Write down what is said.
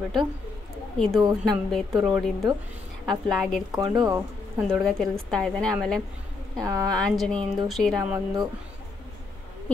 ಬಿಟ್ಟು ಇದು ನಮ್ಮ ಬೇತೂರು ರೋಡಿಂದು ಆ ಫ್ಲ್ಯಾಗ್ ಇಟ್ಕೊಂಡು ಒಂದು ಹುಡುಗ ತಿರುಗಿಸ್ತಾ ಇದ್ದಾನೆ. ಆಮೇಲೆ ಆಂಜನೇಯಂದು, ಶ್ರೀರಾಮಂದು.